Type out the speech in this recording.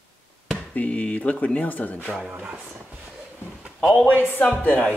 the liquid nails doesn't dry on us. Always something, I